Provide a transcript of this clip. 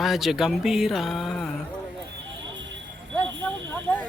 Raja Gambhira.